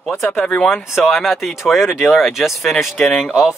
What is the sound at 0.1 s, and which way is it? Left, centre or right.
Speech, left.